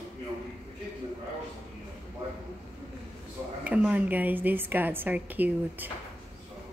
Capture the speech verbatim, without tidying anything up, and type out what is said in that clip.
You know, the kitten that I was looking at, the black one. So I'm Come on, guys, these cats are cute.